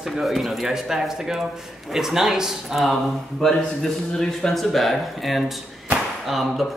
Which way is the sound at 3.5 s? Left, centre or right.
Centre.